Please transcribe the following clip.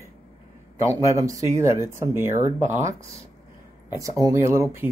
Don't let them see that it's a mirrored box. It's only a little piece.